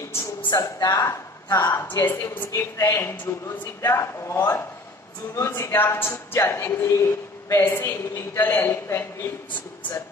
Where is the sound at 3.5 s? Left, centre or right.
Left.